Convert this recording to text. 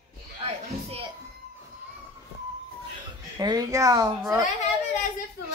All right, let me see it. Here you go. Should I have it as if the